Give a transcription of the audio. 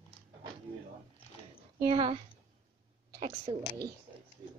นี่ค่ะ แท็กสวย